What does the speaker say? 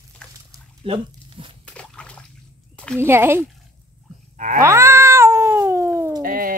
Lúm. Gì vậy? À. Wow. Ê.